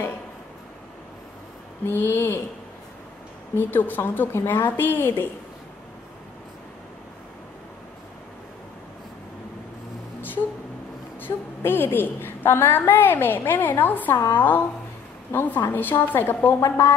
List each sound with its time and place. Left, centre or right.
1.9 s a woman's voice: left
3.5 s a woman's voice: left
11.1 s a woman's voice: left